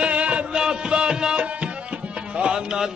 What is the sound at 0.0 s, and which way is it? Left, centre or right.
Music, right.